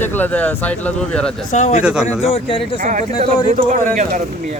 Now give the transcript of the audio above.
साईडला उभे राहतात. 6 वाजेपर्यंत इथंच आणतात का? जोवर कॅरेट संपत नाही तोवर इथं उभं राहायचं. तुम्ही.